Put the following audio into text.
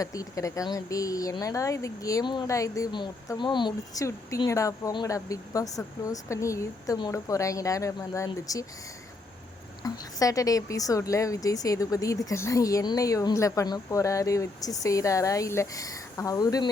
கத்திக்கிட்டு கிடக்காங்க. டேய் என்னடா இது கேமோடா இது, மொத்தமாக முடிச்சு விட்டீங்கடா போங்கடா, பிக் பாஸை க்ளோஸ் பண்ணி இழுத்து மூட போகிறாங்கடான்ற மாதிரி தான் இருந்துச்சு. சாட்டர்டே எபிசோடில் விஜய் சேதுபதி இதுக்கெல்லாம் என்ன இவங்களை பண்ண போகிறாரு, வச்சு செய்கிறாரா இல்லை அவருமே.